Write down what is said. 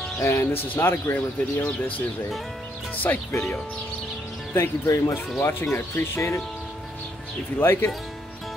And this is not a grammar video, this is a psych video. Thank you very much for watching. I appreciate it. If you like it,